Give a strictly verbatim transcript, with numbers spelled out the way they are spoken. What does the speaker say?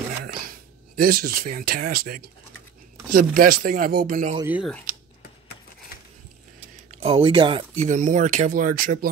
This is fantastic. This is the best thing I've opened all year. Oh, we got even more Kevlar trip.